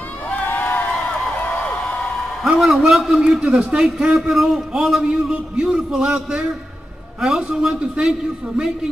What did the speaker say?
I want to welcome you to the state capitol. All of you look beautiful out there. I also want to thank you for making